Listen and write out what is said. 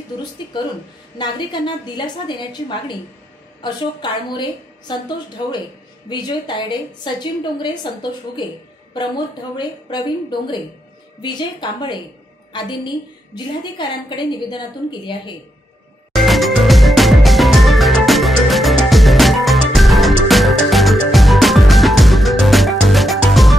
दुरुस्ती करून नागरिकांना दिलासा देण्याची मागणी अशोक काळमोरे, संतोष ढवळे, विजय तायडे, सचिन डोंगरे, संतोष हुगे, प्रमोद ढवळे, प्रवीण डोंगरे, विजय कांबळे आदींनी जिल्हाधिकाऱ्यांकडे निवेदनातून केली आहे.